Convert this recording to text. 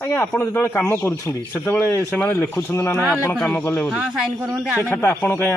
ଆଜ୍ଞା, ଆପଣ ଯେତେବେଳେ କାମ କରୁଛନ୍ତି ସେତେବେଳେ ସେମାନେ ଲେଖୁଛନ୍ତି ନା ନାଇଁ ଆପଣ କାମ କଲେ ବୋଲି? ହଁ, ସାଇନ୍ କରୁଛନ୍ତି। ସେ ଖାତା ଆପଣ କାହିଁ?